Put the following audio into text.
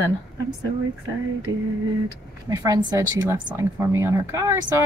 I'm so excited. My friend said she left something for me on her car, so